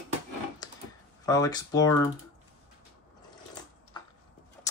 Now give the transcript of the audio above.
File Explorer.